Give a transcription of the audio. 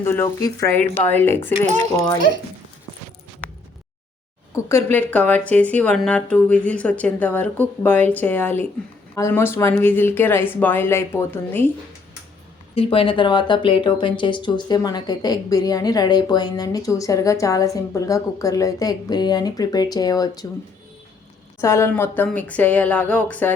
ఇందులోకి fried boiled eggs వేసుకోవాలి. Cooker plate cover చేసి 1 are 2 whistles వచ్చేంత వరకు బాయిల్ చేయాలి. ఆల్మోస్ట్ 1 విజిల్కే రైస్ బాయిల్డ్ అయిపోతుంది. విజిల్ పోయిన తర్వాత ప్లేట్ ఓపెన్ చేసి చూస్తే మనకైతే ఎగ్ బిర్యానీ రెడీ అయిపోయిందండి. చూసారుగా, చాలా సింపుల్గా కుక్కర్లో అయితే ఎగ్ బిర్యానీ ప్రిపేర్ చేయవచ్చు. మసాలాలు మొత్తం మిక్స్ అయ్యేలాగా ఒకసారి.